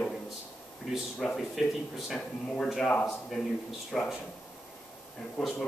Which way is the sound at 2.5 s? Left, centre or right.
Centre.